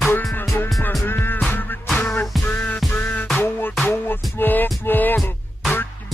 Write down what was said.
On my head in the caravan, going Florida. Break.